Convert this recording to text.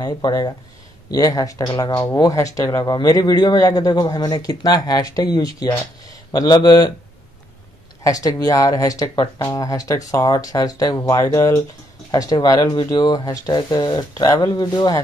ही पड़ेगा। ये हैशटैग लगाओ, वो हैशटैग लगाओ। मेरी वीडियो में जाके देखो भाई, मैंने कितना हैशटैग यूज किया है। मतलब hashtag Bihar, hashtag Patna, hashtag shorts, hashtag viral, hashtag viral video, hashtag travel video।